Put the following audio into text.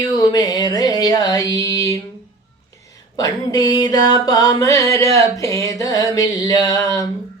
പണ്ഡിത പാമര ഭേദമില്ല.